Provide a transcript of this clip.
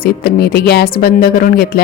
तर मी इथे गॅस बंद करून घेतला.